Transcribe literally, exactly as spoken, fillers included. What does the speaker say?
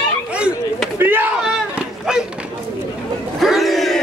Fire!